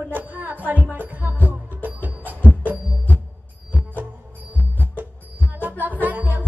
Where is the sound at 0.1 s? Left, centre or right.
Right.